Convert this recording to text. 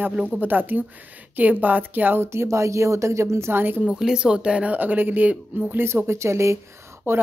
आप लोगों को बताती हूँ कि बात क्या होती है। बात ये होता है कि जब इंसान एक मुखलिस होता है ना, अगले के लिए मुखलिस होकर चले और।